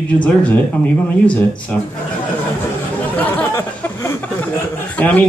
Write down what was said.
Deserves it. I mean, you're gonna use it, so. Yeah, I mean,